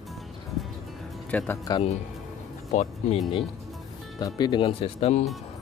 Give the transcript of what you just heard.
Cetakan pot mini, tapi dengan sistem.